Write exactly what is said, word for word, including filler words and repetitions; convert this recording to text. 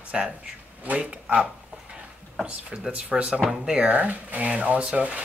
Sag, wake up. That's for, that's for someone there. And also,